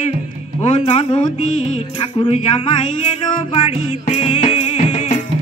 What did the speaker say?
ও ননদি ঠাকুর জামাই এলো বাড়িতে।